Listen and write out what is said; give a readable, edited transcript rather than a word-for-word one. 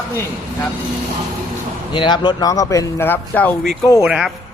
นี่ครับ นี่นะครับรถน้องก็เป็นนะครับเจ้าวีโก้นะครับ